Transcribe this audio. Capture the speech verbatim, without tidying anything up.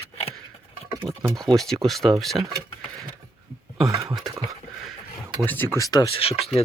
От нам хвостик остався. О, от тако. Хвостик остався, щоб слід.